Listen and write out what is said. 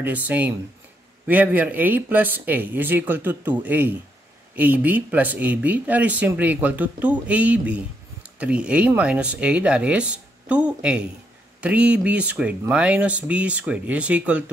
The same. We have here A plus A is equal to 2A. AB plus AB, that is simply equal to 2AB. 3A minus A, that is 2A. 3b squared minus b squared is equal to